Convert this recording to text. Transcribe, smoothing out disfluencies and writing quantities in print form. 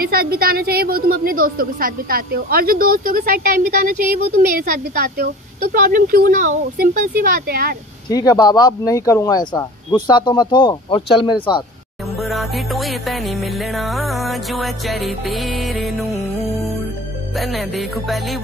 साथ बिताना चाहिए वो तुम अपने दोस्तों के साथ बिताते हो, और जो दोस्तों के साथ टाइम बिताना चाहिए वो तुम मेरे साथ बिताते हो, तो प्रॉब्लम क्यों ना हो, सिंपल सी बात है यार। ठीक है बाबा, अब नहीं करूँगा ऐसा, गुस्सा तो मत हो और चल मेरे साथ।